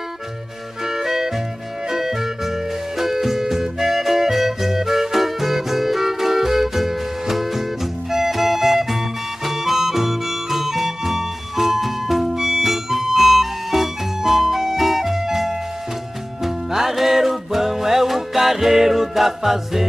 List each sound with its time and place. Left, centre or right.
0.8 s music: centre